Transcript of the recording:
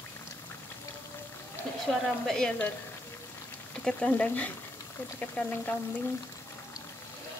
Ini suara mbak ya, Lur. Dekat kandang kambing.